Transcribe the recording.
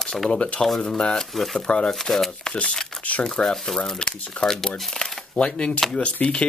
It's a little bit taller than that, with the product just shrink wrapped around a piece of cardboard. Lightning to USB